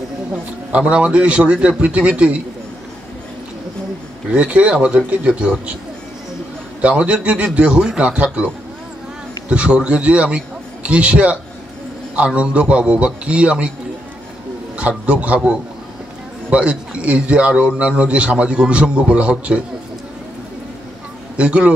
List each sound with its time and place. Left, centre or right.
0.7 s a man's voice: centre
4.3 s a man's voice: right
6.8 s a man's voice: right
9.5 s a man's voice: centre
14.8 s a man's voice: right
21.4 s a man's voice: centre